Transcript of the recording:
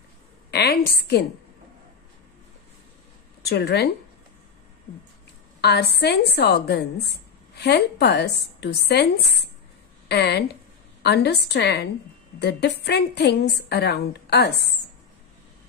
and skin. Children, our sense organs help us to sense and understand the different things around us.